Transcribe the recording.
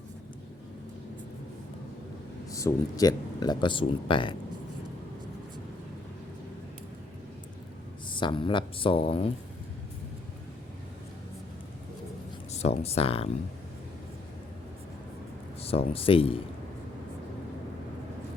07 แล้วก็ 08 สำหรับ 2 23 24